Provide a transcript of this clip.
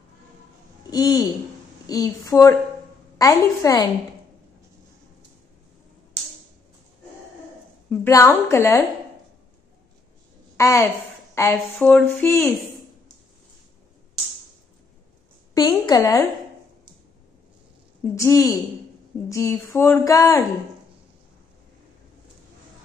E, E for elephant. Brown color. F, F for fish. Pink color. G, G for girl.